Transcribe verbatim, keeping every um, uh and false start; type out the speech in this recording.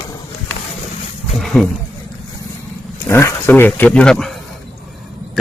นะสมีเก็บอยู่ครับ